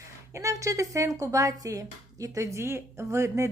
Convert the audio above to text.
І навчитися інкубації. І тоді ви не